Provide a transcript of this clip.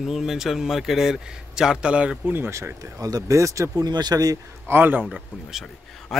নূর mansion মার্কেটের চারতলার পূর্ণিমা শাড়িতে। All the best Purnima sari, allrounder Purnima sari.